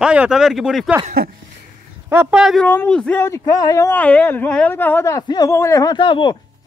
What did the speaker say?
Aí, ó, tá vendo que bonito? Rapaz, virou um museu de carro, é uma L que vai rodar assim, eu vou levantar, vou.